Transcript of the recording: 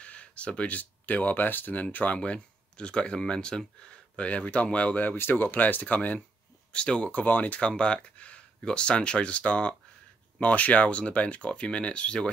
So we just do our best and then try and win. Just got some momentum. But yeah, we've done well there. We've still got players to come in. We've still got Cavani to come back. We've got Sancho to start. Martial was on the bench, got a few minutes. We've still got